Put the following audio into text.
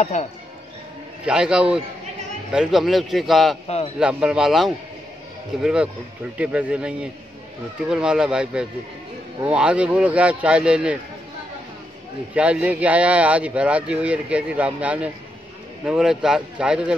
था। चाय का वो पहले तो हमने उससे कहा, हाँ। हम बनवा लाऊँ कि मेरे पास छुट्टे पैसे नहीं है, तो तू बनवा ला भाई पैसे। वो वहाँ से बोलो क्या चाय लेने, ये चाय लेके आया है, आज फैलाती हुई है कैसी राम जाने। मैं बोला चाय तो।